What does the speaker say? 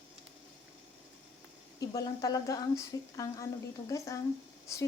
Iba lang talaga ang sweet, ang ano dito guys, ang sweet.